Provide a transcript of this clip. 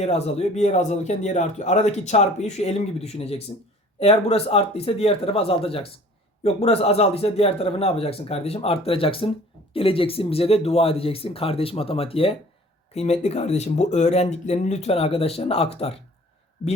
Azalıyor. Bir yeri azalırken diğeri artıyor. Aradaki çarpıyı şu elim gibi düşüneceksin. Eğer burası arttıysa diğer tarafı azaltacaksın. Yok, burası azaldıysa diğer tarafı ne yapacaksın kardeşim? Arttıracaksın. Geleceksin bize de dua edeceksin kardeş matematiğe. Kıymetli kardeşim, bu öğrendiklerini lütfen arkadaşlarına aktar.